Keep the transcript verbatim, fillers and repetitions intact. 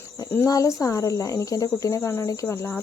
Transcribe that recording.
എന്നാലും സാരമില്ല, എനിക്ക് എന്റെ കുട്ടീനെ കാണാൻ എനിക്ക് വല്ലാത്ത.